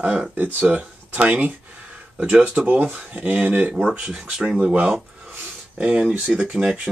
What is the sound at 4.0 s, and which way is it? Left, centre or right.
Speech, centre.